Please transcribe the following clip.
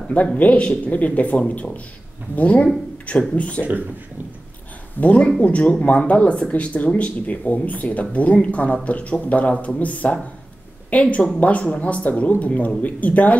V şeklinde bir deformite olur. Burun çökmüşse, burun ucu mandalla sıkıştırılmış gibi olmuşsa ya da burun kanatları çok daraltılmışsa en çok başvuran hasta grubu bunlar oluyor. İdeal.